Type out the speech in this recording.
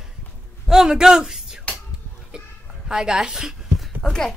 I'm a ghost. Hi guys. Okay.